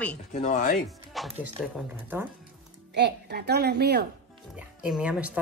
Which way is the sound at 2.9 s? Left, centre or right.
Right.